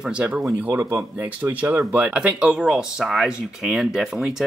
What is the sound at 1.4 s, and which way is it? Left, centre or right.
Speech, right.